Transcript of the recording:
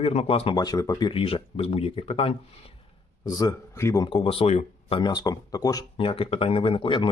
Класно, бачили, папір ріже без будь-яких питань. З хлібом, ковбасою та м'яском також ніяких питань не виникло. Я думаю,